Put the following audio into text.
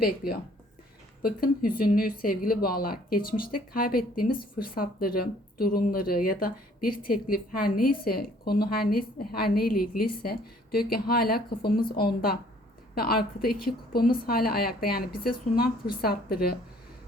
Bekliyor. Bakın hüzünlü sevgili boğalar. Geçmişte kaybettiğimiz fırsatları, durumları ya da bir teklif her neyse, konu her neyse, her neyle ilgiliyse diyor ki hala kafamız onda ve arkada iki kupamız hala ayakta. Yani bize sunulan fırsatları,